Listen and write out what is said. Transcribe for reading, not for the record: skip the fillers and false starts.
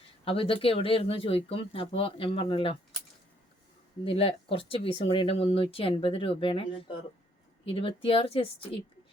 അപ്പോൾ ഇതൊക്കെ എവിടെയായിരുന്നു ചോദിക്കും. അപ്പോൾ ഞാൻ പറഞ്ഞല്ലോ, ഇതിലെ കുറച്ച് പീസും കൂടി ഉണ്ട്. 350 രൂപയാണ്. 26 ചെസ്റ്റ്.